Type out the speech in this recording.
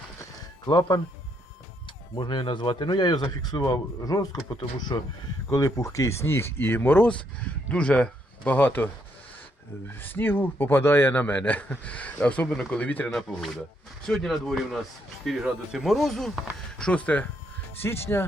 Клапан, можна його назвати. Ну, я його зафіксував жорстко, тому що коли пухкий сніг і мороз, дуже багато снігу попадає на мене. Особливо коли вітряна погода. Сьогодні на дворі у нас 4 градуси морозу, 6 січня.